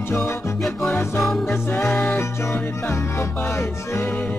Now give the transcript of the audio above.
Y el corazón deshecho de tanto padecer.